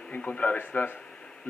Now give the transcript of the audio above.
Encontrar estas